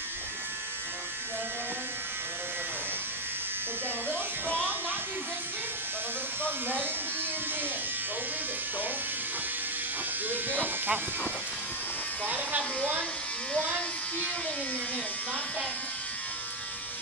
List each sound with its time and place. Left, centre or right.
10.3 s electric shaver: right
13.5 s electric shaver: centre